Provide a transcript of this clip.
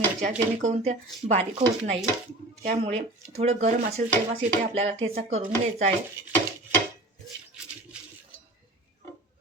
मिरच्या, जेणेकरून त्या बारीक होत नाही. त्यामुळे थोडं गरम असेल तेव्हाच इथे आपल्याला ठेचा करून घ्यायचा आहे.